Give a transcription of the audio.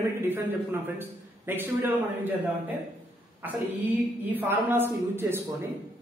Difference చెప్పుకున్నాం friends. Next వీడియోలో మనం ఏం చేద్దామంటే అసలు ఈ ఫార్ములాస్ని యూజ్ చేసుకొని.